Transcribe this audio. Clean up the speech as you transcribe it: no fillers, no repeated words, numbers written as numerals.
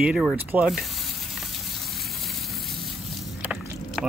Where it's plugged.